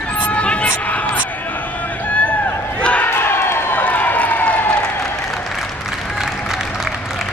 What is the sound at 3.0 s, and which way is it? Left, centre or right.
Crowd, left.